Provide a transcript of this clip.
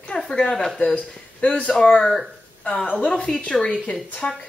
Kind of forgot about those. Those are a little feature where you can tuck